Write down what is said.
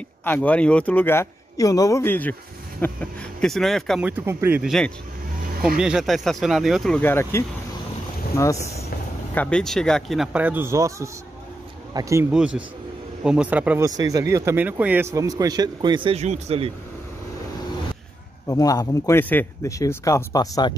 Agora em outro lugar e um novo vídeo. Porque senão ia ficar muito comprido, gente. A Kombinha já está estacionada em outro lugar aqui. Nós acabei de chegar aqui na Praia dos Ossos, aqui em Búzios. Vou mostrar para vocês ali, eu também não conheço, vamos conhecer juntos ali. Vamos lá, vamos conhecer. Deixei os carros passar aqui.